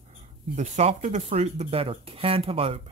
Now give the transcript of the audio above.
The softer the fruit, the better. Cantaloupe.